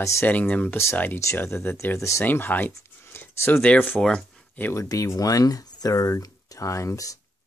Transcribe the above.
By setting them beside each other that they're the same height. So therefore, it would be 1/3 times